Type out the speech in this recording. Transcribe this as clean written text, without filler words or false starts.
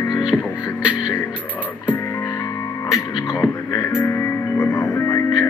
This 450 Shades of Ugly. I'm just calling in with my own mic check.